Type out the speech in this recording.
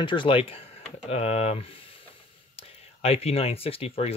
Printers like IP960, for example.